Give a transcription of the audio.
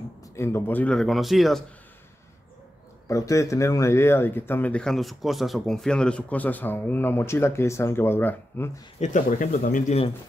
En lo posible reconocidas, para ustedes tener una idea de que están dejando sus cosas o confiándole sus cosas a una mochila que saben que va a durar. Esta, por ejemplo, también tiene.